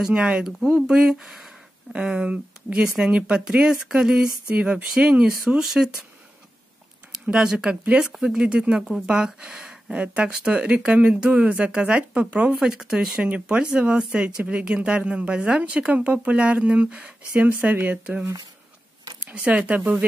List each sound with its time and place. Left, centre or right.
0.0 s speech: centre
0.6 s speech: centre
0.8 s speech: centre
5.2 s speech: centre
7.1 s a sound: centre
7.9 s speech: centre; by 18.2 s right
19.2 s speech: centre